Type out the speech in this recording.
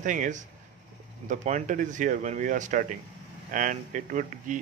Thing is, the pointer is here when we are starting, and it would